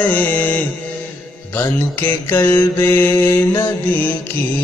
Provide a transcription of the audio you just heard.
बन के कल्बे नबी की।